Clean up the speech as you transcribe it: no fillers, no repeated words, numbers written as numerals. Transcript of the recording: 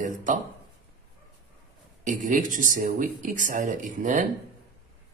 Delta y تساوي x على 2.